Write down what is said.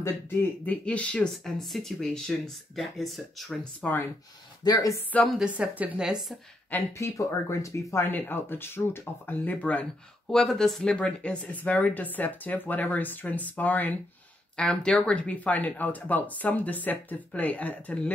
The issues and situations that is transpiring. There is some deceptiveness, and people are going to be finding out the truth of a Libran. Whoever this Libran is, is very deceptive. Whatever is transpiring, they're going to be finding out about some deceptive play at a